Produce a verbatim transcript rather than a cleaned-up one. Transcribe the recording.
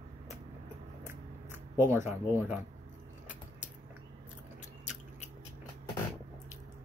One more time, one more time.